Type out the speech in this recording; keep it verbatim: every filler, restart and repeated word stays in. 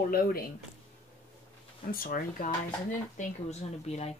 Loading. I'm sorry, guys. I didn't think it was gonna be like.